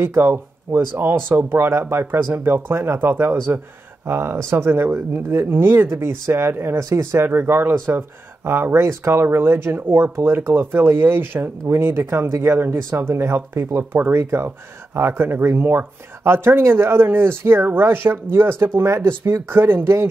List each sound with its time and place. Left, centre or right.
0.0 s speech: right
12.6 s speech: right